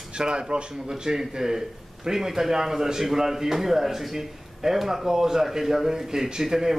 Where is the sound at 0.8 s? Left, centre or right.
Centre.